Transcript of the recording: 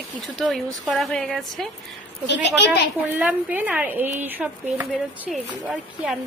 কিছু তো ইউজ করা হয়ে গেছে। প্রথমে কটা খুললাম পেন, আর এই সব পেন বেরোচ্ছে, এগুলো আর কি।